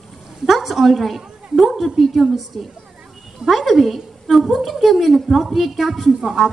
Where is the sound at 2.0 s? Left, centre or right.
Centre.